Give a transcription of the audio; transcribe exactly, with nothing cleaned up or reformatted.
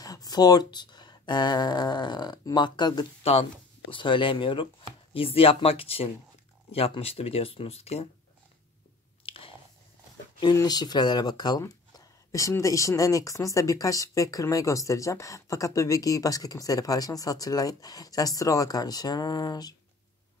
Ford ee, McGucket'tan söyleyemiyorum. Gizli yapmak için yapmıştı biliyorsunuz ki. Ünlü şifrelere bakalım. Ve şimdi işin en iyi kısmı size birkaç şifre kırmayı göstereceğim. Fakat bu bilgiyi başka kimseyle paylaşmanızı hatırlayın. İşte sıra olarak kardeşler.